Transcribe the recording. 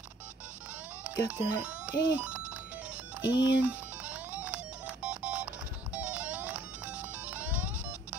Got that. And.